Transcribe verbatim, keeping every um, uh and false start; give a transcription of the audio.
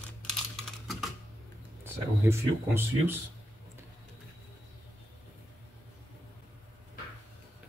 Saiu o refil com os fios.